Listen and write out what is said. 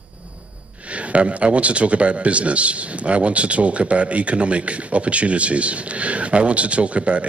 I want to talk about business. I want to talk about economic opportunities. I want to talk about